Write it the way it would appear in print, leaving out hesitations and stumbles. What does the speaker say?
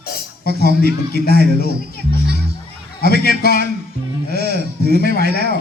ฟักทองดิบมันกินได้เลยลูก เอาไปเก็บก่อน เออ ถือไม่ไหวแล้ว